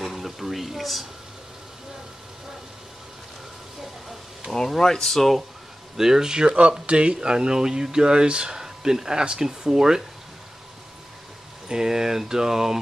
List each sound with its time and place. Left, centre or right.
0.0 s a sound: centre
4.6 s speech: centre
5.9 s speech: centre
11.7 s speech: centre